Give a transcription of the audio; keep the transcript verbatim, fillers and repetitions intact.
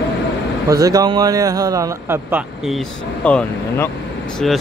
我是刚刚列车长的一百一十二年了，十月。